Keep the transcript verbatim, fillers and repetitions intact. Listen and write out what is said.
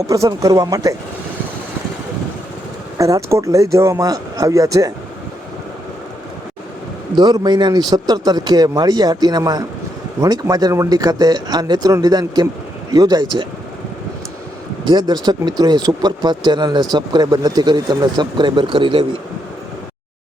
Operation કરવા માટે રાજકોટ લઈ જવામાં આવ્યા છે. દર મહિનાની સત્તર તારીખે માળિયા હાટીનામાં વણિક મહાજન મંડી ખાતે આ નેત્ર નિદાન કેમ્પ યોજાય છે. જે દર્શક મિત્રોએ સુપરફાસ્ટ ચેનલને સબસ્ક્રાઈબર નથી કરી, તેમને સબસ્ક્રાઈબર કરી લેવી.